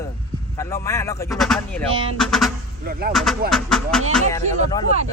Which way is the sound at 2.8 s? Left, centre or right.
Right.